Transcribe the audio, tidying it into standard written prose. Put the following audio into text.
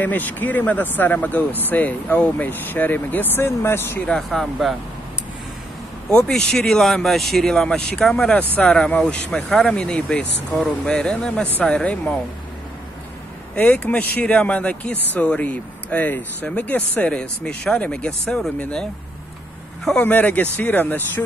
Mishkiri madasara maguse, o mishari magisin mashira hamba. Opi shiri lamba shiri lama shikamara sara maush mehara mini bes korum berene masaire mo. Ek mashira manaki sori, es megeseres mishari megeseru mine. O meregesira.